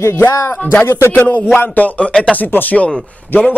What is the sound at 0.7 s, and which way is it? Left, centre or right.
Speech, left.